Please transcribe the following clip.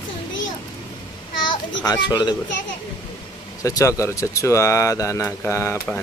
हाथ छोड़ दे बेटा। चचुआ करो, चचुआ दाना का पानी।